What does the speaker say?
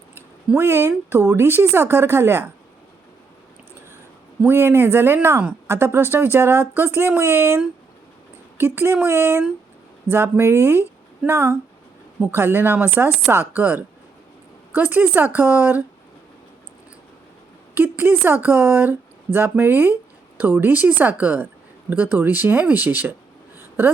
मुयेन थोडीशी साखर खाल्या. मुयेन हें जालें नाम. आतां प्रश्न विचारात, कसले मुयेन, कितले मुयेन? जाप मेळ्ळी ना. मुखाल्लें नाम आसा साकर. कसली साखर, कितली साखर? जाप मेळ्ळी थोडीशी साकर. म्हणटकच थोडीशी हें विशेशण.